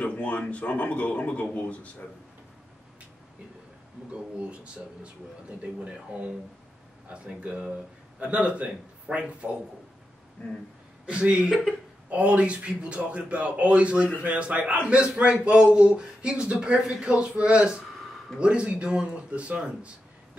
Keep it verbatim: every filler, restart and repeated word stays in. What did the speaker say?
Have won. So I'm, I'm gonna go. I'm gonna go Wolves in seven. Yeah, I'm gonna go Wolves in seven as well. I think they win at home. I think uh, another thing, Frank Vogel. Mm. See, all these people talking about, all these Laker fans, like, I miss Frank Vogel. He was the perfect coach for us. What is he doing with the Suns?